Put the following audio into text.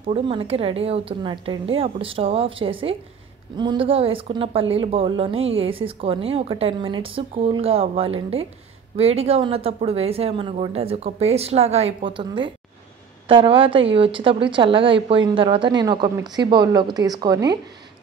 అప్పుడు మనకి రెడీ అవుతున్నట్టండి. అప్పుడు స్టవ్ ఆఫ్ చేసి ముందుగా వేసుకున్న పల్లీలు బౌల్లోనే వేసేసుకొని ఒక 10 మినిట్స్ కూల్గా అవ్వాలండి. వేడిగా ఉన్నప్పుడు వేసామనుకోండి అది ఒక పేస్ట్ లాగా అయిపోతుంది. తర్వాత ఇవి వచ్చేటప్పటికి చల్లగా అయిపోయిన తర్వాత నేను ఒక మిక్సీ బౌల్లోకి తీసుకొని.